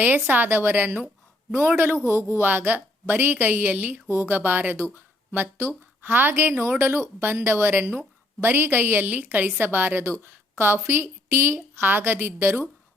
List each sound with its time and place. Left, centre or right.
0.3 s a woman's voice: right
4.1 s speech: right